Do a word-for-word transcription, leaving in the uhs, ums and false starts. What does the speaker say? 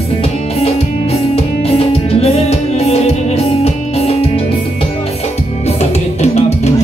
Lê, lê, lê. Aqui tá.